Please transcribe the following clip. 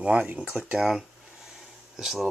Want, you can click down this little